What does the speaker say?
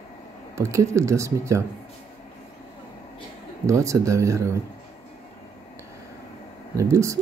Пакети для сміття 29 гривень. Набір.